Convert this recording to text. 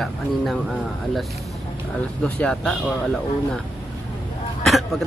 Kaninang alas 2 yata o alauna.